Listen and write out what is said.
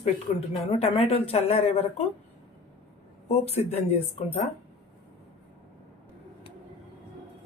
పెట్టుకుంటున్నాను. టమాటోలు చల్లారే వరకు పోపు సిద్ధం చేసుకుంటా.